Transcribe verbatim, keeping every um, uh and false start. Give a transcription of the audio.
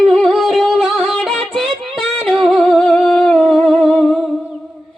ఊరు వాడ చెత్తను.